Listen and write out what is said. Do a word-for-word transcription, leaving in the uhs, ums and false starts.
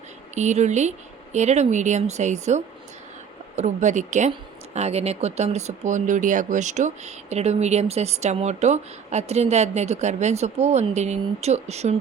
ಈರುಳ್ಳಿ ಎರಡು medium size ರುಬ್ಬೋದಕ್ಕೆ, ಹಾಗೆಯೇ ಕೊತ್ತಂಬರಿ ಸೊಪ್ಪು ಒಂದು ಹಿಡಿ ಆಗುವಷ್ಟು, ಎರಡು medium size tomato, ಹತ್ತರಿಂದ ಹದಿನೈದು ಕರ್ಬೇವಿನ ಸೊಪ್ಪು, ಒಂದು ಇಂಚು ಶುಂಠಿ.